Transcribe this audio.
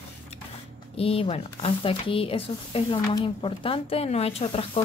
Y bueno, hasta aquí eso es lo más importante. No he hecho otras cosas.